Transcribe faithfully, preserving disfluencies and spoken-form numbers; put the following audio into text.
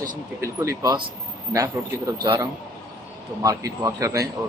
Station के बिल्कुल ही पास knife road की तरफ जा रहा हूँ, तो मार्केट वॉक कर रहे हैं और।